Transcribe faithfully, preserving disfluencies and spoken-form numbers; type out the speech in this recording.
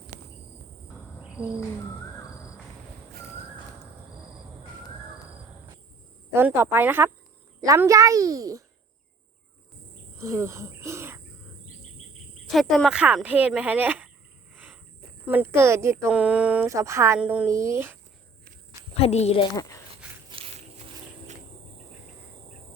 นี่ ต้นต่อไปนะครับ ลำไย ใช่ต้นมะขามเทศไหมคะเนี่ย มันเกิดอยู่ตรงสะพานตรงนี้ พอดีเลยฮะ